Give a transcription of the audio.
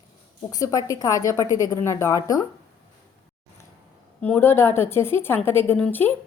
ఉక్సు పట్టి కాజా పట్టి దగ్గర ఉన్న డాట్. మూడో డాట్ వచ్చేసి చంక దగ్గర నుంచి.